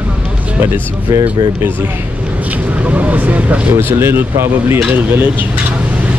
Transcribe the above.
But it's very, very busy. It was probably a little village.